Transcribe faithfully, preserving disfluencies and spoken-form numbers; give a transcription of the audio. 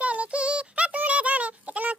लिखी है तूने जाने कितना।